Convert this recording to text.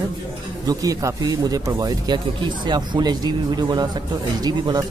जो कि ये काफ़ी मुझे प्रभावित किया, क्योंकि इससे आप फुल HD भी वीडियो बना सकते हो, HD भी बना।